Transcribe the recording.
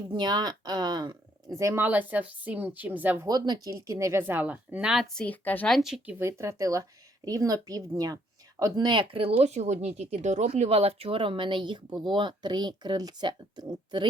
Дня займалася всім чим завгодно, тільки не в'язала. На цих кажанчиків витратила рівно півдня. Одне крило сьогодні тільки дороблювала, вчора в мене їх було три крильця, три.